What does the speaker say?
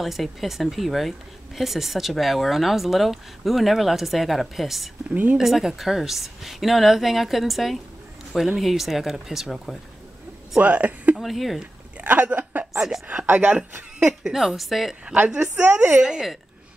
They say piss and pee, right? Piss is such a bad word. When I was little, we were never allowed to say I got to piss. Me either. It's like a curse. You know another thing I couldn't say? Wait, let me hear you say I got to piss real quick. What? I want to hear it. I got to piss. No, say it. I just said it. Say it.